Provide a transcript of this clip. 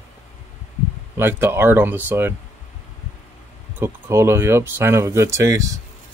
Like the art on the side. Coca-Cola, yep, sign of a good taste.